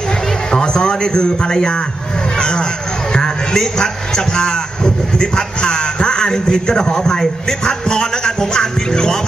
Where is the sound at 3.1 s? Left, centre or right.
Centre.